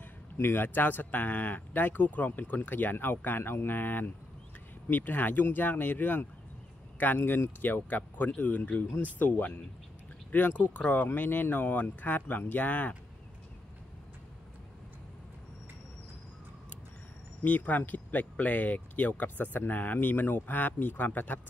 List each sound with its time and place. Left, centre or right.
0.0 s speech: left
17.5 s speech: left